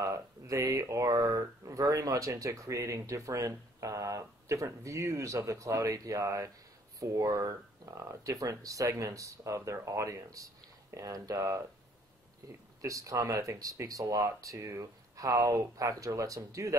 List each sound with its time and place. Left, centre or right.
0.0 s speech: right